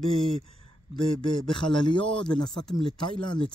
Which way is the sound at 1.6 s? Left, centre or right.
Centre.